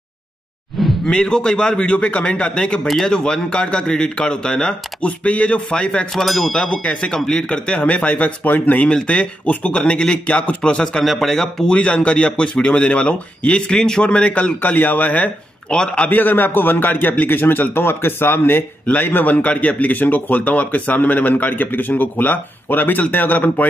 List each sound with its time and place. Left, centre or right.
0.7 s a sound: centre
1.0 s a man's voice: centre
6.1 s speech: centre
6.5 s a man's voice: centre
8.8 s a man's voice: centre
10.6 s a man's voice: centre
15.7 s a man's voice: centre
16.1 s a man's voice: left